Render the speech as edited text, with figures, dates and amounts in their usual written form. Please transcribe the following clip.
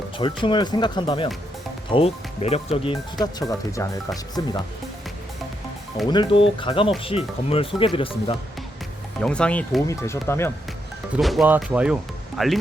절충을 생각한다면 더욱 매력적인 투자처가 되지 않을까 싶습니다. 오늘도 가감없이 건물 소개드렸습니다. 영상이 도움이 되셨다면 구독과 좋아요, 알림